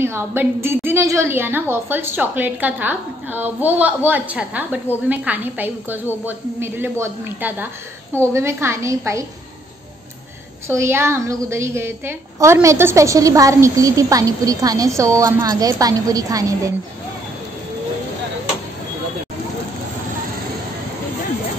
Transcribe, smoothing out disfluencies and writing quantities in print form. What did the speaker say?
But दीदी ने जो लिया ना वॉफल्स चॉकलेट का था, वो अच्छा था, बट वो भी मैं खा नहीं पाई because वो बहुत मेरे लिए बहुत मीठा था, वो भी मैं खा नहीं पाई। सो या हम लोग उधर ही गए थे। और मैं तो स्पेशली बाहर निकली थी पानीपुरी खाने, सो हम आ गए पानीपुरी खाने दिन।